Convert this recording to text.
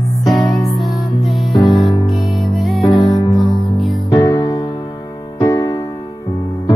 Say something, I'm giving up on you.